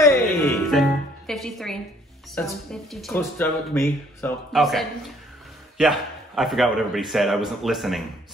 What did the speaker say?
Hey! 53. So That's 52. Close to me, so. Okay. Yeah, I forgot what everybody said. I wasn't listening.